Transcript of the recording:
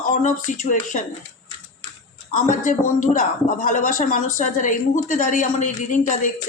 On off situation. আমার যে বন্ধুরা বা ভালোবাসার মানুষরা যারা এই মুহূর্তে দাঁড়িয়ে আমার এই রিডিংটা দেখছে।